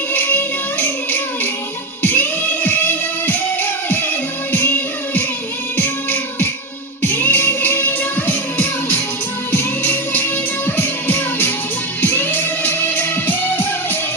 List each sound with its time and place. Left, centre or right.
0.1 s music: left